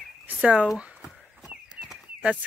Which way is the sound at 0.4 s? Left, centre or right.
Right.